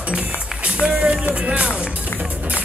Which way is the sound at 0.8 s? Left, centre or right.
Right.